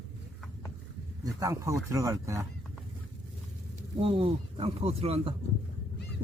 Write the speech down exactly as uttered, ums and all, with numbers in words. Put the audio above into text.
이제 땅 파고 들어갈 거야. 오, 땅 파고 들어간다.